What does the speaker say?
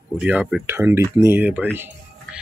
और यहाँ पे ठंड इतनी है भाई।